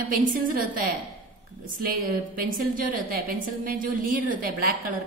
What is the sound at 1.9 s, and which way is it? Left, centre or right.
A woman's voice, right.